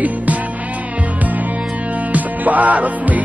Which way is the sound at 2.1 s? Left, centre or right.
Right.